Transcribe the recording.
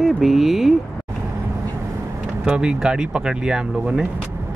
Baby. तो अभी गाड़ी पकड़ लिया है हम लोगों ने।